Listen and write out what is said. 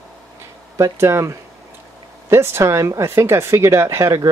But this time I think I figured out how to grow.